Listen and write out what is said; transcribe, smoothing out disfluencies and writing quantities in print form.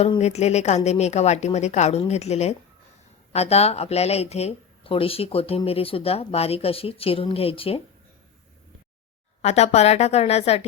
करून घेतलेले कांदे मी एका वाटीमध्ये काढून घेतलेले आहेत. आता आपल्याला इथे थोडीशी कोथिंबीरीसुद्धा बारीक अशी चिरून घ्यायची आहे. आता पराठा करण्यासाठी.